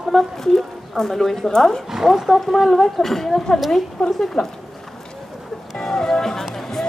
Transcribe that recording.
Nummer 10, Anne Louise Ravn, og start nummer 11, Katrine Hellevik, holder seg klar.